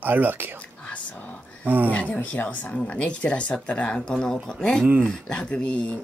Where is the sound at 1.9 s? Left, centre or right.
Left.